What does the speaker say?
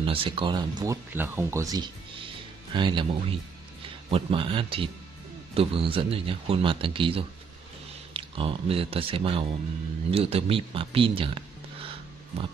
Nó sẽ có là vote là không có gì, hai là mẫu hình, mật mã thì tôi vừa hướng dẫn rồi nhá, khuôn mặt đăng ký rồi. Đó, bây giờ ta sẽ vào, ví dụ tôi mã pin chẳng hạn, mã.